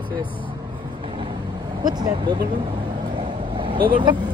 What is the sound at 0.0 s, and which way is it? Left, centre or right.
Speech, centre.